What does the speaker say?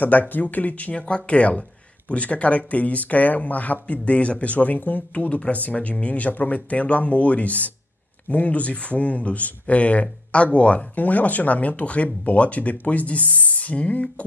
Daquilo que ele tinha com aquela. Por isso que a característica é uma rapidez, a pessoa vem com tudo pra cima de mim, já prometendo amores, mundos e fundos. Agora, um relacionamento rebote depois de 5